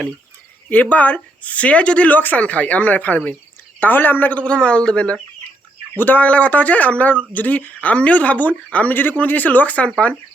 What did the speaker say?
এবার সে যদি লোকসান খায় আপনার ফার্মে, তাহলে আপনাকে তো প্রথম মাল দেবে না। বুঝতে বাংলা কথা হচ্ছে, আপনার যদি আপনিও ভাবুন, আপনি যদি কোনো জিনিসে লোকসান পান।